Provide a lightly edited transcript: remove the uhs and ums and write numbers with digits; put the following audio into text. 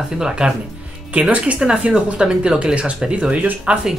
Haciendo la carne. Que no es que estén haciendo justamente lo que les has pedido, ellos hacen.